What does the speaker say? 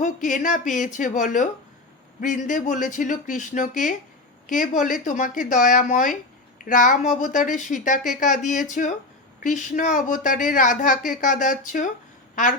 কে না পেয়েছে বলো? বৃন্দে বলেছিল কৃষ্ণকে, কে বলে তোমাকে দয়াময়? রাম অবতারে সীতাকে কাঁদিয়েছ, কৃষ্ণ অবতারে রাধাকে কাঁদাচ্ছ, আর